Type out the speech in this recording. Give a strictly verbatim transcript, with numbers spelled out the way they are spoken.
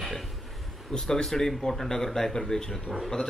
उसका भी study important अगर डायपर बेच रहे तो पता।